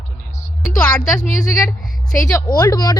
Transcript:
কিন্তু আরদাস মিউজিকের সেই যে ওল্ড মডেল।